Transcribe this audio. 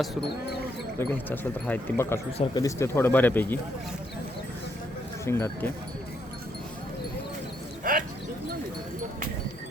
वासरू जर घ्यायचं असेल तर हाय ते बकासूर सारखं दिसतंय थोडं बऱ्यापैकी सिंगात ते.